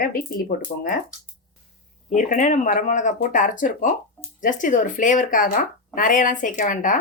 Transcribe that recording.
அப்படி கிள்ளி போட்டுக்கோங்க. ஏற்கனவே நம்ம வரமிளகா போட்டு அரைச்சிருக்கோம். ஜஸ்ட் இது ஒரு ஃப்ளேவருக்காக தான், நிறையலாம் சேர்க்க வேண்டாம்.